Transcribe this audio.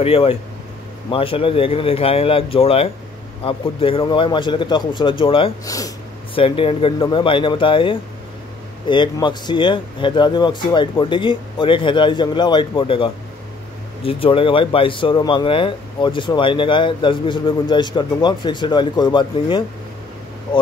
ये भाई माशाल्लाह देखने दिखाने लायक जोड़ा है, आप खुद देख रहे होंगे भाई माशाल्लाह कितना खूबसूरत जोड़ा है। सेंटीनेट गंडों में भाई ने बताया ये एक मक्सी है हैदराबादी मक्सी वाइट पोटे की और एक हैदराबादी जंगला वाइट पोटे का, जिस जोड़े के भाई 2200 रुपये मांग रहे हैं और जिसमें भाई ने कहा है 10-20 रुपये गुंजाइश कर दूंगा, फिक्स रेट वाली कोई बात नहीं है। और।